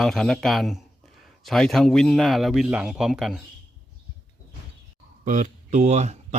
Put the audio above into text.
างสถานการณ์ ใช้ทั้ง winch หน้าและ winch หลังพร้อมกัน เปิดตัว